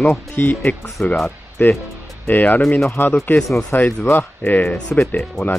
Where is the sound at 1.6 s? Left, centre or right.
Left.